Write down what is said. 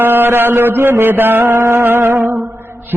আলো জেলে দাও।